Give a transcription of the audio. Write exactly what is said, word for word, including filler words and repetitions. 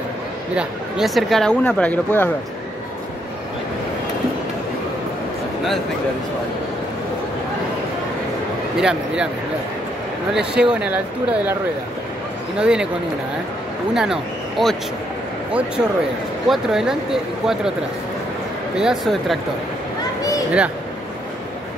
Mirá, me voy a acercar a una para que lo puedas ver. Another thing that is fun. Mirame, mirame, mirame. No le llego ni a la altura de la rueda. Y no viene con una, ¿eh? Una no, ocho. Ocho ruedas. Cuatro adelante y cuatro atrás. Pedazo de tractor. Mirá.